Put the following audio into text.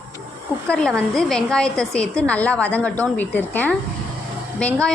குக்கரில் வந்து வெங்காயத்தை சேர்த்து நல்லா வதங்கட்டும்னு விட்டுருக்கேன். வெங்காயம்.